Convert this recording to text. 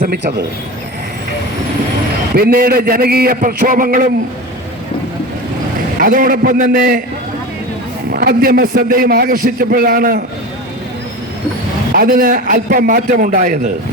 ശ്രമിച്ചത്. പിന്നീട് ജനകീയ പ്രക്ഷോഭങ്ങളും അതോടൊപ്പം തന്നെ മാധ്യമ ശ്രദ്ധയും ആകർഷിച്ചപ്പോഴാണ് അതിന് അല്പം മാറ്റമുണ്ടായത്.